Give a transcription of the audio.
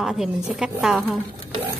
Thì mình sẽ cắt to hơn.